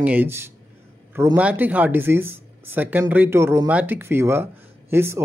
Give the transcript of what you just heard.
Age. Rheumatic heart disease secondary to rheumatic fever is